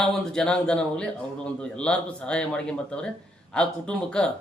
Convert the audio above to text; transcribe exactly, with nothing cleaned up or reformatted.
ಒಂದು ಜನಾಂಗದನ ಹೋಗಲಿ, ಅವರು ಒಂದು ಎಲ್ಲರಿಗೂ ಸಹಾಯ ಮಾಡ್ಕೊಂಬತ್ತವ್ರೆ ಆ ಕುಟುಂಬಕ್ಕೆ.